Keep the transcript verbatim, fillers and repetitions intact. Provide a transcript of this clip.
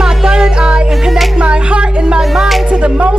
My third eye and connect my heart and my mind to the most.